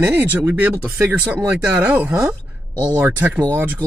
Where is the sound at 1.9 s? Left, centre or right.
Right.